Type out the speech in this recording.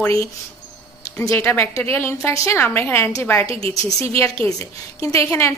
করি যে এটা ব্যাকটেরিয়াল ইনফেকশন, আমরা এখানে অ্যান্টিবায়োটিক দিচ্ছি সিভিয়ার কেসে, কিন্তু এখানে।